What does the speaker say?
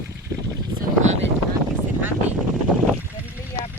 જો આવે હાકે છે હાથી કરી લઈએ આપણે.